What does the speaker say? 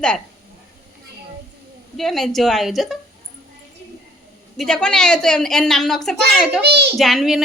જો ને, જો આવ્યો, જો તો. બીજા કોને આવ્યો તો? એમ નામનો અક્ષર કોને આવ્યો તો? જાનવીનો.